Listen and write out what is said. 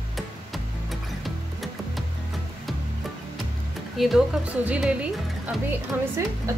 ये 2 कप सूजी ले ली। अभी हम इसे